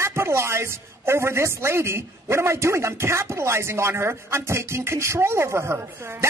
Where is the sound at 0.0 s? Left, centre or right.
Right.